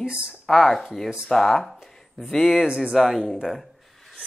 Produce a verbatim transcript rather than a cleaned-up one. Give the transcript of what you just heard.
Aqui está, vezes ainda.